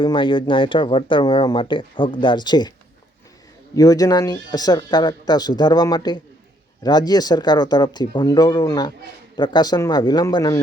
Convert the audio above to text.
વીમા યોજના હેઠળ વળતર મેળવવા માટે હકદાર છે. યોજનાની અસરકારકતા સુધારવા માટે રાજ્ય સરકારો તરફથી ભંડોળના પ્રકાશનમાં વિલંબ અને.